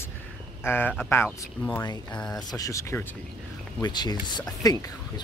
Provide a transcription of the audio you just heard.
About my social security, which is, I think, is